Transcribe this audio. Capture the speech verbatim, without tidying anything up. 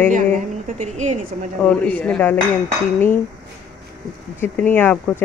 तो तेरी ये नहीं समझ। और इसमें डालेंगे हम चीनी, जितनी आपको।